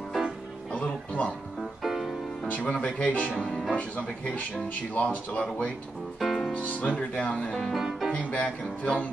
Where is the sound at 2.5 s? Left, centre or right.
Left.